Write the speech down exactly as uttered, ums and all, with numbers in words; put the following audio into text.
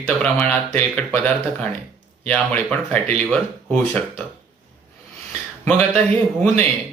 प्रमाणात तेलकट पदार्थ खाणे यामुळे पण फॅटी लिव्हर होऊ शकतं. मग आता हे होऊ नये.